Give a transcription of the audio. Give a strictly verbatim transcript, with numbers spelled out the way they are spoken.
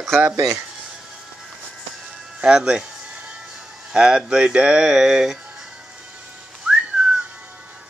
Clapping. Hadley. Hadley Day.